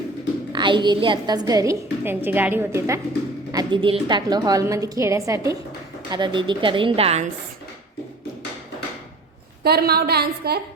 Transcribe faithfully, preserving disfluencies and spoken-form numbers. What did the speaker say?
आई गेली आत्ताच घरी, त्यांची गाडी होती. तर आता दीदीला टाकलं हॉलमध्ये खेळण्यासाठी. आता दीदी करीन डान्स. कर माव, डान्स कर.